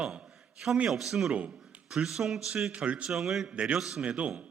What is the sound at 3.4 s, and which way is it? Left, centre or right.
Speech, right.